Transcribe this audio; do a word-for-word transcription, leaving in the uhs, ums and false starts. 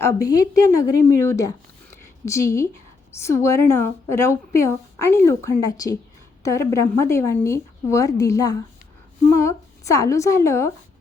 अभेद्य नगरी मिळू द्या, जी सुवर्ण, रौप्य आणि लोखंडाची. तर ब्रह्मदेवांनी वर दिला. मग चालू झालं.